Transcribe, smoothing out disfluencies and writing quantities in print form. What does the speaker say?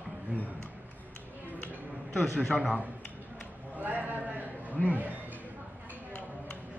这是香肠。